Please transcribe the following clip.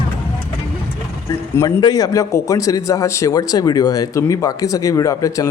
मंडळी, आपल्या कोकण सिरीजचा हा शेवटचा व्हिडिओ आहे. तुम्ही बाकी सगळे व्हिडिओ आपल्या चॅनल.